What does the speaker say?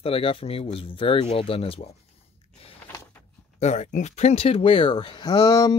That I got from you was very well done as well. All right, Printedware.